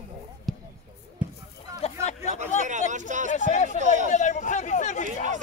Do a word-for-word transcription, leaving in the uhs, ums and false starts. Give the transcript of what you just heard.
Dawaj, Kiera, masz czas. Jeszcze, jeszcze, daj, nie daj mu, przerwij, przerwij!